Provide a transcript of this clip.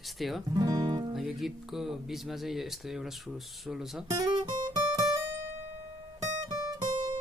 यस्तै हो। यो गीतको बिचमा चाहिँ यो यस्तो एउटा सोलो छ।